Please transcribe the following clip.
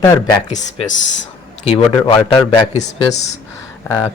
Back space, কিবোর্ডের alter back space.